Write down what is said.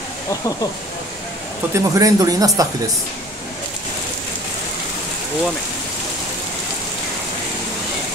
とてもフレンドリーなスタッフです。大雨。